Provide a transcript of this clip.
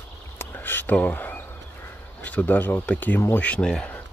Что даже вот такие мощные.